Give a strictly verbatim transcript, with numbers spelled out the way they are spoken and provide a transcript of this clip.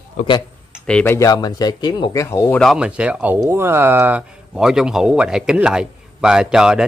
Ok, thì bây giờ mình sẽ kiếm một cái hũ đó, mình sẽ ủ uh, bỏ trong hũ và đậy kín lại và chờ đến.